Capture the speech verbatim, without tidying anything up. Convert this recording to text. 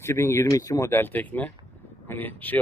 iki bin yirmi iki model tekne. Hani şey